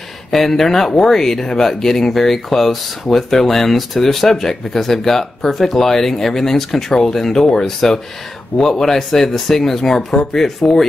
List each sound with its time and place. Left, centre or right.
0.3 s speech: centre